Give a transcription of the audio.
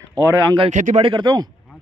और अंकल खेती बाड़ी करते हो?